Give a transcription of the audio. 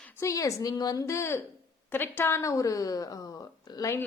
So S, நீங்கள் வந்து கரெக்டான ஒரு லைன்ல.